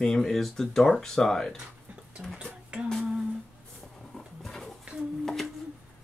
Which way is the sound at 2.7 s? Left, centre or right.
Right.